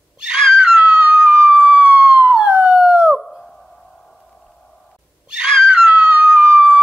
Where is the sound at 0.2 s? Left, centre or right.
Centre.